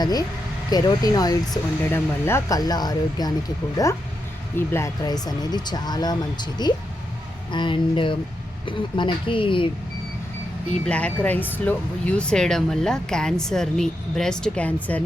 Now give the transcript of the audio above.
అలాగే కెరోటినాయిడ్స్ ఉండడం వల్ల కళ్ళ ఆరోగ్యానికి కూడా ఈ బ్లాక్ రైస్ అనేది చాలా మంచిది. అండ్ మనకి ఈ బ్లాక్ రైస్లో యూస్ చేయడం వల్ల క్యాన్సర్ని, బ్రెస్ట్ క్యాన్సర్ని.